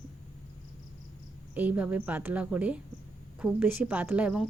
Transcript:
এইভাবে পাতলা করে, খুব বেশি পাতলা এবং